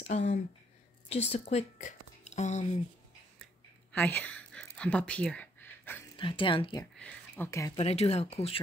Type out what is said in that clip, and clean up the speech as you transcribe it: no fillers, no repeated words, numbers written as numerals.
Just a quick, hi, I'm up here, not down here. Okay, but I do have a cool shirt.